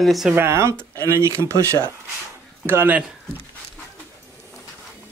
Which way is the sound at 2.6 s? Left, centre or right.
Right.